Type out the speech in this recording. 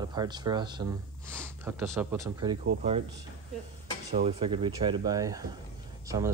Parts for us and hooked us up with some pretty cool parts. Yep. So we figured we'd try to buy some of the